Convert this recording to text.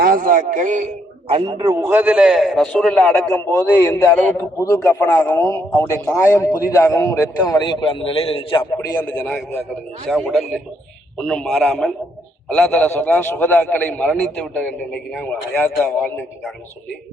ஜனாசாக்கள் அன்று உஹதில ரசூலுல்லாஹ் அடக்கும் போது எந்த அளவுக்கு புது கஃனாகவும் அவருடைய காயம் புதிதாகவும் ரத்தம் வளையக்கூடிய அந்த நிலையில இருந்துச்சு, அப்படியே அந்த ஜனாசாக்கள் இருந்துச்சா, உடல் ஒன்றும் மாறாமல். அல்லாஹ் தஆலா சொல்றான், சுகதாக்களை மரணித்து விட்டார் என்று நினைக்கிறாங்க, அவங்க ஹயாத்தா வாழ்ந்துட்டு இருக்காங்கன்னு சொல்லி.